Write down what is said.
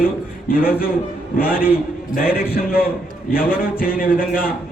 ఈరోజు వారి డైరెక్షన్లో ఎవరూ చేయని విధంగా.